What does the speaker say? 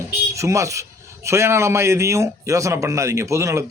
சும்மா சுயநலமாக எதையும் யோசனை பண்ணாதீங்க. பொதுநலத்தை.